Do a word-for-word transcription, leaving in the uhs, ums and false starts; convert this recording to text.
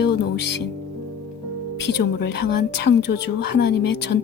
놓으신 피조물을 향한 창조주 하나님의 전.